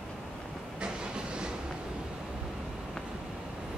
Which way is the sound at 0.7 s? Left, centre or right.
Right.